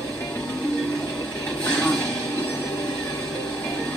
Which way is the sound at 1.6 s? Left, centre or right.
Left.